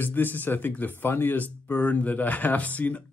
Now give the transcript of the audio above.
This is, I think, the funniest burn that I have seen.